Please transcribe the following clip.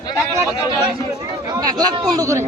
1 লাখ 15 করে।